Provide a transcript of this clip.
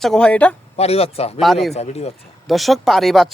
ভাই এটা? পারি বাচ্চা, পারি। বাচ্চা, বিড়ি বাচ্চা। দর্শক, পারি বাচ্চা।